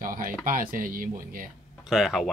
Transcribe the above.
就係巴黎聖日耳門嘅。佢係後衞。